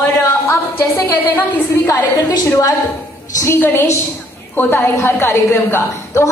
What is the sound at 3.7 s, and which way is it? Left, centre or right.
A woman's voice, left.